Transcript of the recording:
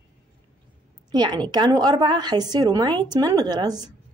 يعني كانوا 4 حيصيروا معي 8 غرز.